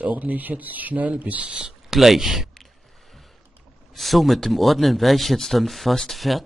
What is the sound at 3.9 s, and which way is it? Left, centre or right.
Speech, centre.